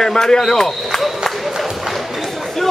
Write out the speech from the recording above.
Mariano.